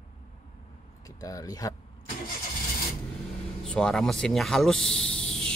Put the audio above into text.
Kita lihat suara mesinnya halus.